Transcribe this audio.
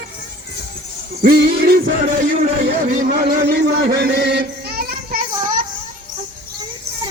வீடு சடையுடைய விமலனின் மகனே.